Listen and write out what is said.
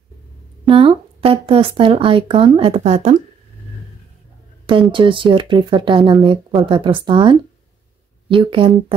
Now, tap the style icon at the bottom. Then choose your preferred dynamic wallpaper style. You can